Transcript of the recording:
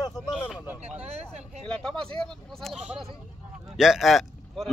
Si la toma así, no sale mejor así. Ya.